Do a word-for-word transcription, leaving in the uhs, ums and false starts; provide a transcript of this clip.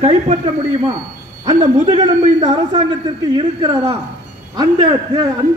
கைப்பற்ற முடியுமா? அந்த முதுகெலும்பு இந்த அரசாங்கத்திற்கு இருக்கிறதா? அந்த அந்த.